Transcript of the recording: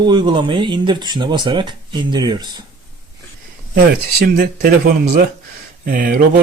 Bu uygulamayı indir tuşuna basarak indiriyoruz. Evet, şimdi telefonumuza Robot.